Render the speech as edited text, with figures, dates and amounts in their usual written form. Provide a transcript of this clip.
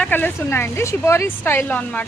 Colours ఉన్నాయండి shibori స్టైల్లో అనమాట.